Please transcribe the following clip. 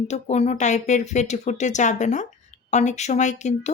কোনো টাইপের ফেটে ফুটে যাবে না। অনেক সময় কিন্তু।